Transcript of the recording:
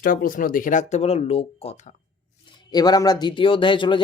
প্রশ্ন দেখে রাখতে পারো, লোক কথা। এবার আমরা দ্বিতীয় অধ্যায়ে চলে।